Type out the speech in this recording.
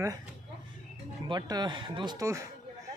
But दोस्तों।